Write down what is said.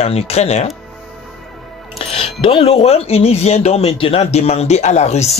En Ukraine, hein? Donc le Royaume-Uni vient donc maintenant demander à la Russie.